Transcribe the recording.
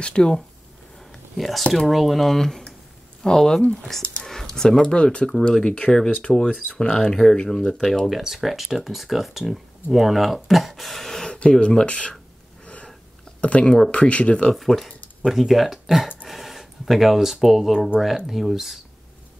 Still, yeah, still rolling on all of them. So my brother took really good care of his toys. It's when I inherited them that they all got scratched up and scuffed and worn out. He was much, I think, more appreciative of what he got. I think I was a spoiled little brat. He was